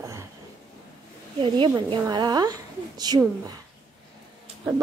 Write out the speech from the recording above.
यार ये बन गया हमारा झूमर।